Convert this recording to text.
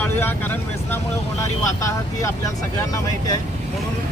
टाळूया, कारण व्यसनामुळे होणारी वाताहत ही आपल्या सगळ्यांना माहिती आहे. म्हणून.